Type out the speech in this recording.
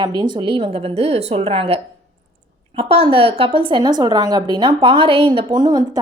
அப்படின்னு சொல்லி இவங்க வந்து சொல்கிறாங்க. அப்போ அந்த கப்பல்ஸ் என்ன சொல்கிறாங்க அப்படின்னா, பாரு இந்த பொண்ணு வந்து